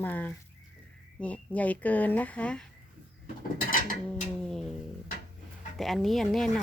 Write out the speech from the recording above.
มา เนี่ยใหญ่เกินนะคะ นี่ แต่อันนี้แน่นอน